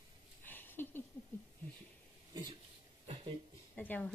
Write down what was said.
よいしょ。はい。じゃあ。